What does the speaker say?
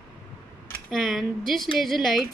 And this laser light